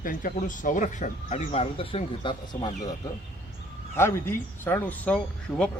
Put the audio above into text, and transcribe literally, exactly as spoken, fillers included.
त्यांच्याकडून संरक्षण आणि मार्गदर्शन घेतात असं मानलं जातं. हा विधी सण, उत्सव, शुभ.